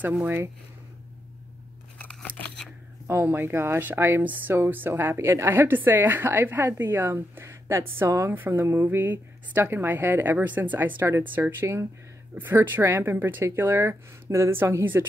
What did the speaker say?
Some way. Oh my gosh, I am so, so happy. And I have to say, I've had the that song from the movie stuck in my head ever since I started searching for Tramp in particular. You know, the song, He's a